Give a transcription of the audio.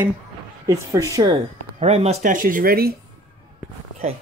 It's for sure. All right, mustaches, you ready? Okay.